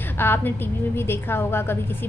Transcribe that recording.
आपने टीवी में भी देखा होगा, कभी किसी।